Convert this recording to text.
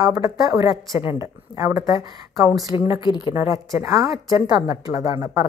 അവിടുത്തെ ഒരച്ഛനുണ്ട്, അവിടുത്തെ കൗൺസിലിങ്ങിനൊക്കെ ഇരിക്കുന്ന ഒരച്ഛൻ. ആ അച്ഛൻ തന്നിട്ടുള്ളതാണ്.